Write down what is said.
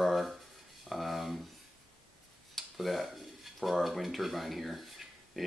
our wind turbine here.